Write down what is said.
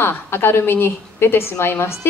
明るみに出てしまいまして。